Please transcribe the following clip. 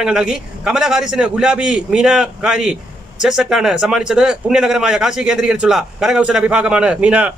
നൽകി. കമല ഹാരിസിന് ഗുലാബി മീനാകാരി ചെസ് സെറ്റാണ് സമ്മാനിച്ചത്. പുണ്യനഗരമായ കാശി കേന്ദ്രീകരിച്ചുള്ള കരകൗശല വിഭാഗമാണ് മീന.